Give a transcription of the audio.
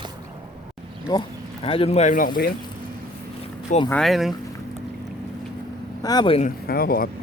โอ้หาจนเมื่อยพี่น้องไปเห็น ผมหายหนึ่ง หาไปเห็นหาพอครับ